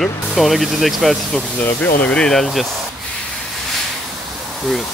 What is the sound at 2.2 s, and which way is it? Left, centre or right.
Speech, centre.